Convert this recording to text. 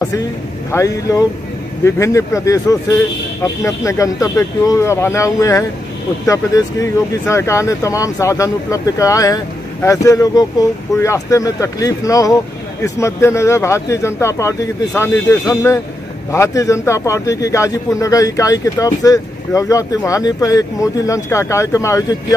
भाई लोग विभिन्न प्रदेशों से अपने अपने गंतव्य की ओर रवाना हुए हैं। उत्तर प्रदेश की योगी सरकार ने तमाम साधन उपलब्ध कराए हैं। ऐसे लोगों को कोई रास्ते में तकलीफ न हो, इस मद्देनजर भारतीय जनता पार्टी के दिशा निर्देशन में भारतीय जनता पार्टी की गाजीपुर नगर इकाई की तरफ से रौजा तिमुहानी पर एक मोदी लंच का कार्यक्रम आयोजित किया।